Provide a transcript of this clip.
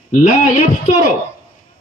লা ইয়াফতুরু।